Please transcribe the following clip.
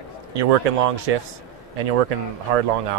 You're working long shifts and you're working hard, long hours.